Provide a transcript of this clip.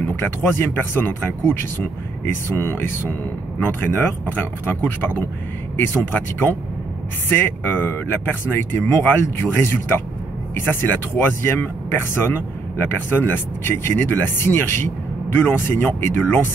Donc la troisième personne entre un coach et son entraîneur, entre un coach pardon, et son pratiquant, c'est la personnalité morale du résultat. Et ça, c'est la troisième personne, la personne qui est née de la synergie de l'enseignant et de